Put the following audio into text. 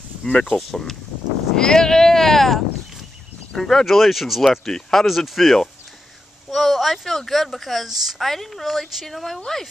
Mickelson. Yeah! Congratulations, Lefty. How does it feel? Well, I feel good because I didn't really cheat on my wife.